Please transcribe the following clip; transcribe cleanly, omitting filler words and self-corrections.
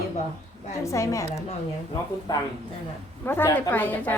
บ่บ้าน อยู่ไสแม่ น้องหยัง น้องคุณตัง นั่นน่ะ บ่ทันได้ไปจ้ะ